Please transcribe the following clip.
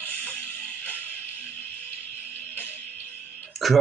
그